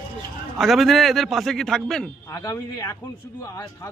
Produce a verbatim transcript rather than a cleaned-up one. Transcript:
আগামী দিনে এদের পাশে কি থাকবেন? আগামী দিনে এখন শুধু আ- থাক।